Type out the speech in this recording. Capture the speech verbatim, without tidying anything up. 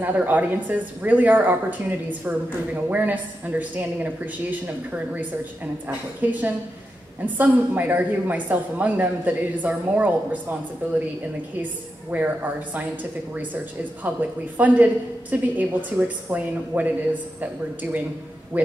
Other audiences really are opportunities for improving awareness, understanding, and appreciation of current research and its application. And some might argue, myself among them, that it is our moral responsibility in the case where our scientific research is publicly funded to be able to explain what it is that we're doing with.